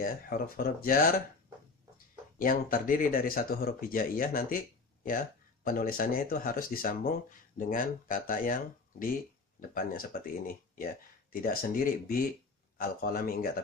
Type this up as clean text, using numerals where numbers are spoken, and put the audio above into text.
Ya, huruf-huruf jar yang terdiri dari satu huruf hijaiyah nanti ya penulisannya itu harus disambung dengan kata yang di depannya seperti ini ya. Tidak sendiri bi al-qalami, enggak.